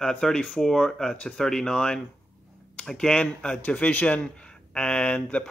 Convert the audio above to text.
34 to 39. Again, a division, and the